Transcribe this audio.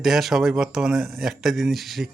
দেখে সবাই বর্তমানে একটা জিনিস।